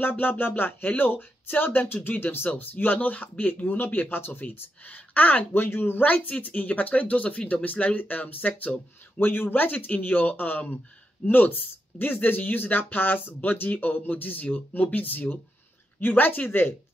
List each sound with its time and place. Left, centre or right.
0.1 s speech: left
6.1 s speech: left